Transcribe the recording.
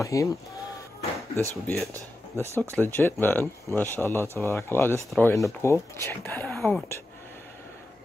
This would be it. This looks legit, man. MashaAllah, tabarakallah. Just throw it in the pool. Check that out.